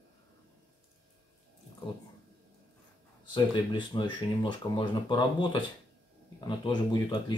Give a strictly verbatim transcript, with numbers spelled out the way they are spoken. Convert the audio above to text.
Вот с этой блесной еще немножко можно поработать. Она тоже будет отлично.